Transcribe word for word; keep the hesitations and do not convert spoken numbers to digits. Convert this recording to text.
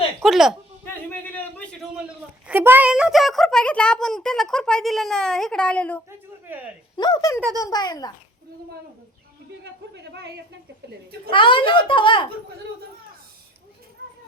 कुठलं? ते बाया नव्हत्या, खुरपा घेतला आपण, त्यांना खुरपाय दिलं ना, इकडं आलेलो. नव्हतं ना त्या दोन बायांना. अहो, नव्हतं वा.